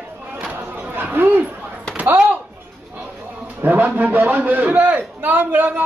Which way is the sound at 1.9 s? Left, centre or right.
Right.